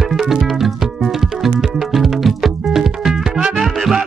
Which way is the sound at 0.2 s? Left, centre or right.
Centre.